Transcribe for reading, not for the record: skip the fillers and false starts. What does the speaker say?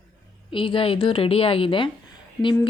ಈಗ ಇದು ರೆಡಿಯಾಗಿದೆ. ನಿಮಗೆ.